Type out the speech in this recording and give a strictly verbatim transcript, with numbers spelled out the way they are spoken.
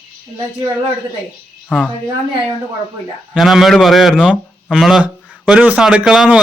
എല്ലാം ഇച്ചിരി വെള്ളം എടുത്തിട്ടേ ആ. കഴുകാമ ആയതുകൊണ്ട് കുഴപ്പമില്ല. ഞാൻ അമ്മയോട് പറയായിരുന്നു, നമ്മള് ഒരു ദിവസം അടുക്കള എന്ന്.